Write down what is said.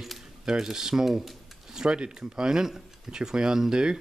There is a small threaded component, which if we undo,